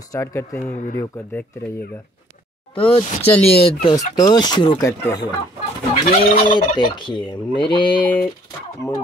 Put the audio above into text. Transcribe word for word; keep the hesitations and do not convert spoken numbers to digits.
Start करते हैं, video को देखते रहिएगा। तो चलिए दोस्तों शुरू करते हैं। ये देखिए मेरे।